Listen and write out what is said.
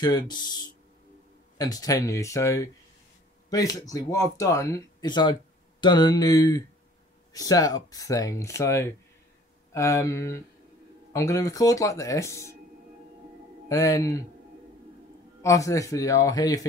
Should entertain you. So basically what I've done is I've done a new setup thing. So I'm going to record like this, and then after this video I'll hear you.